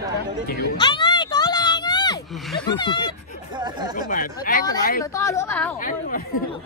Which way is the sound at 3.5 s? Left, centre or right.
Centre.